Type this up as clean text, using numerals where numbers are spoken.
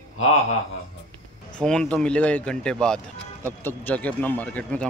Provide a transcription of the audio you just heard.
हाँ हाँ हाँ हाँ। फ़ोन तो मिलेगा 1 घंटे बाद, तब तक जाके अपना मार्केट में काम।